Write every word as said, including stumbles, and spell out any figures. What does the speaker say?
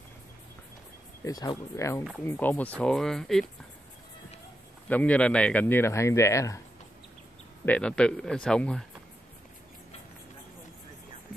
Cái sau của em cũng có một số ít, giống như là này gần như là hoang dã rồi, để nó tự sống thôi.